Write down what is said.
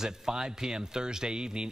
At 5 p.m. Thursday evening.